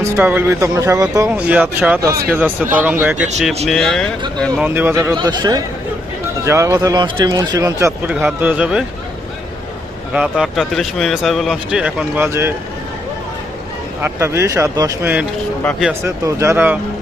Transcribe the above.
Travel with আপনার স্বাগত। ইয়াদ সাদ আজকে যাচ্ছে তরঙ্গ একের ট্রিপ নিয়ে নন্দীবাজারের উদ্দেশ্যে। যাওয়ার পথে লঞ্চটি মুন্সিগঞ্জ চাঁদপুর ঘাট ধরে যাবে। রাত 8টা 30 মিনিটে ছাড়বে লঞ্চটি। এখন বাজে 8টা 20, আর 10 মিনিট বাকি আছে। তো যারা